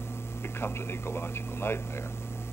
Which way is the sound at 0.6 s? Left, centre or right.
Left.